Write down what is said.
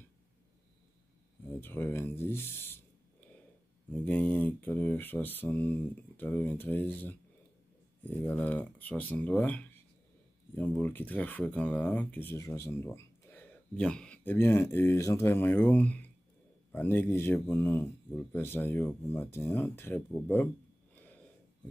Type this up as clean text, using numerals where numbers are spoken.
90. Nous gagnons 93 égal à 63. Il y a un boule qui est très fréquent là, qui c'est 63. Bien, eh bien, les entraînements, pas négliger pour nous, pour le père pour matin, très probable.